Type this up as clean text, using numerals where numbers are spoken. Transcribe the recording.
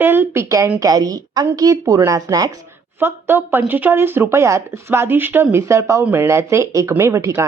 Pick and carry Ankit Purna snacks, फक्त 45 रुपयात स्वादिष्ट मिसळपाव मिळण्याचे एकमेव ठिकाण.